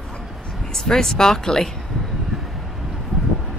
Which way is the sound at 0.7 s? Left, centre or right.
Centre.